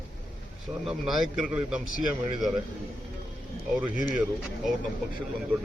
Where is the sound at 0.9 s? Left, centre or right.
Centre.